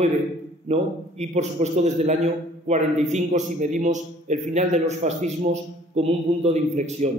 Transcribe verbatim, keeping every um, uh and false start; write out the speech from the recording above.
¿No? Y por supuesto desde el año cuarenta y cinco, si medimos el final de los fascismos como un punto de inflexión.